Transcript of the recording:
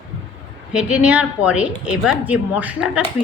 ফেটে নেওয়ার পরে এবার যে মশলাটা।